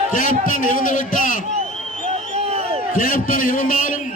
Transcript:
Captain இறந்து விட்டார். Captain இருந்தாலும்.